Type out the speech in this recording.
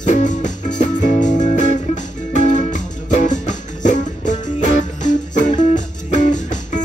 (no speech)